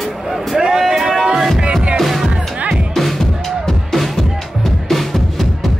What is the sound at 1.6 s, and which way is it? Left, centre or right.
Music, right.